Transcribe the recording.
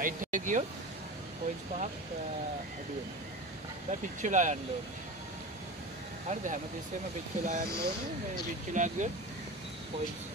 Right එක ගියොත් points 5ක් අඩු වෙනවා. දැන් පිච් වෙලා යන්න ඕනේ. හරිද? හැමතිස්සෙම පිච් වෙලා යන්න ඕනේ. මේ පිච් වෙලා ගියොත් පොයින්ට්ස්.